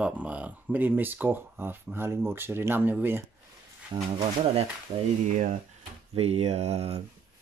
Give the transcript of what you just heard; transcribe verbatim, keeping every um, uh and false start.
Phẩm Made in Mexico hai không một series năm nha quý vị nhé. À, còn rất là đẹp. Đấy thì vì uh,